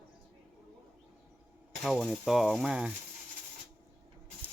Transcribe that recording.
เพลานี่ต่อออกมา